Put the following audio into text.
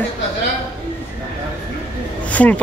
Full.